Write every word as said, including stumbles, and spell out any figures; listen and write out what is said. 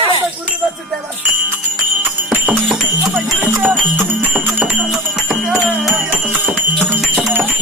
குரு வசுதேவர். அப்ப இருக்க.